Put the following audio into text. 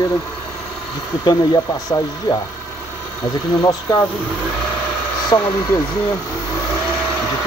Dificultando aí a passagem de ar. Mas aqui no nosso caso, só uma limpezinha.